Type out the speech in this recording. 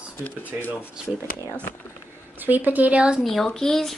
Sweet potato. Sweet potatoes. Sweet potatoes, gnocchis.